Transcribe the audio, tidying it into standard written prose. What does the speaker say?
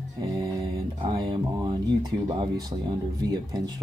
And I am on YouTube, obviously, under Via Pinstripe.